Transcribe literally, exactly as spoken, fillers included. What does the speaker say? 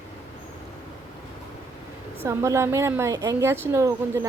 சம்மர்லாமே நம்ம எங்கேயாச்சும் கொஞ்சம்.